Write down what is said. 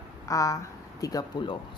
A30.